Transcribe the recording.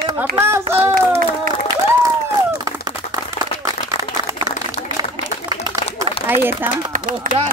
¡Aplausos! Ahí estamos.